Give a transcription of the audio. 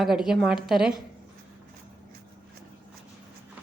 ಅಡುಗೆ ಮಾಡ್ತಾರೆ.